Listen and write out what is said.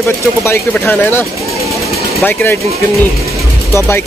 बच्चों को बाइक पे बैठाना है ना, बाइक राइडिंग करनी, तो आप बाइक।